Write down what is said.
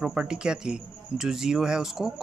Property क्या थी, जो ज़ीरो है उसको।